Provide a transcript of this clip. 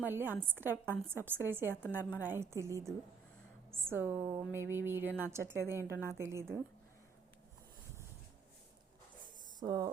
మళ్ళీ అన్సబ్స్క్రైబ్ చేస్తున్నారు, మరి అవి తెలీదు. So maybe video నచ్చట్లేదు ఏంటో నాకు తెలీదు. సో.